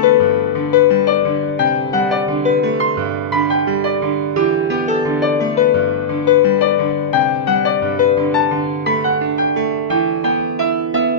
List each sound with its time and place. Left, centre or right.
0.0 s music: left
6.2 s music: left